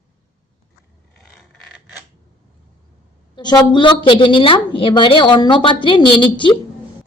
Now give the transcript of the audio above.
তো সবগুলো কেটে নিলাম, এবারে অন্য পাত্রে নিয়ে নিচ্ছি।